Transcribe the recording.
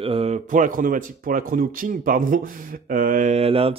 Pour la Chronomatic, pour la Chrono King, pardon, elle a un